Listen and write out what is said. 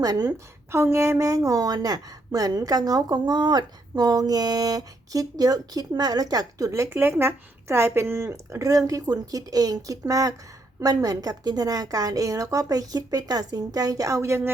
เหมือนพ่อแง่แม่งอนน่ะเหมือนกระเง้ากระงอด งอแง คิดเยอะคิดมากแล้วจากจุดเล็กๆนะกลายเป็นเรื่องที่คุณคิดเองคิดมาก มันเหมือนกับจินตนาการเอง แล้วก็ไปคิดไปตัดสินใจจะเอายังไง